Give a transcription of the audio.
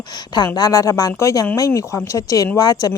ทางด้านรัฐบาลก็ยังไม่มีความชัดเจนว่าจะมี